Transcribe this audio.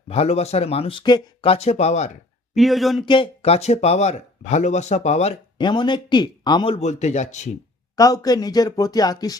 ভালোবাসার মানুষকে কাছে পাওয়ার, প্রিয়জনকে কাছে পাওয়ার, ভালোবাসা পাওয়ার এমন একটি আমল বলতে যাচ্ছি। কাউকে নিজের প্রতি আকৃষ্ট।